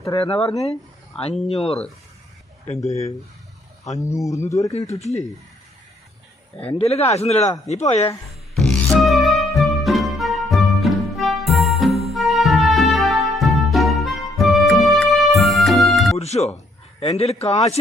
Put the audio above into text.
എത്രയെന്നാ പറഞ്ഞ്? 500. എന്തേ 500 ഇതുവരെ കേട്ടിട്ടില്ലേ? എന്റെ കയ്യില് കാശൊന്നുമില്ലടാ, നീ പോയേ. പുരുഷോ, എന്റെ കയ്യിൽ കാശ്.